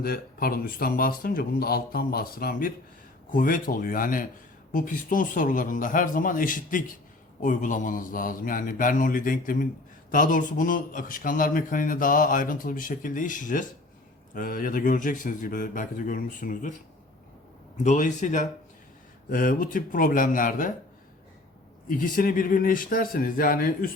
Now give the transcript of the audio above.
De pardon, üstten bastırınca bunu da alttan bastıran bir kuvvet oluyor. Yani bu piston sorularında her zaman eşitlik uygulamanız lazım. Yani Bernoulli denklemin, daha doğrusu bunu akışkanlar mekaniğine daha ayrıntılı bir şekilde işleyeceğiz. Ya da göreceksiniz gibi, belki de görmüşsünüzdür. Dolayısıyla bu tip problemlerde ikisini birbirine eşitlerseniz, yani üst